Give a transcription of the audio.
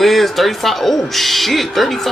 Wins, 35. Oh, shit. 35.